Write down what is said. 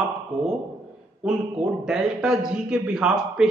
आपको उनको delta G के बिहाफ पे।